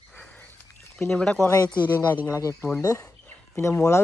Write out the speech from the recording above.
പിന്നെ ഇവിടെ കുറേ ചീരയും കാര്യങ്ങളൊക്കെ ഇപ്പോൾ ഉണ്ട്. പിന്നെ മുളക്.